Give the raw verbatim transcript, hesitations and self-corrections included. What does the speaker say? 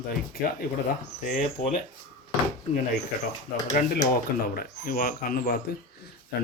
അയക്കുക. ഇവിടെ ദാ ഇതേപോലെ ഇങ്ങനെ അയക്കുക കേട്ടോ. ദാ രണ്ട് ലോക്ക് ഉണ്ട് അവിടെ, ഈ ഭാ- കാണുന്ന ഭാഗത്ത്.